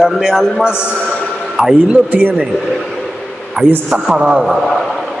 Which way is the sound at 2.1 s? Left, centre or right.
Right.